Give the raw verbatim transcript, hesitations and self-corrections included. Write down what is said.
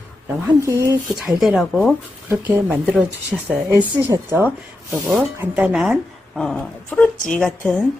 환기 그 잘 되라고 그렇게 만들어 주셨어요. 애쓰셨죠. 그리고 간단한 어, 브로치 같은.